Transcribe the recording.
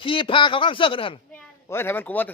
ขี่พาเขาข้างเสื้อกันหันโอ้ยแต่มันกูว่า